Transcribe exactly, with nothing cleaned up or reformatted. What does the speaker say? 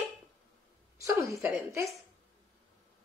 Somos diferentes.